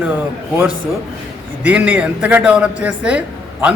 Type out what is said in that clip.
Course. దీన్ని ఎంతగా develop చేస్తే.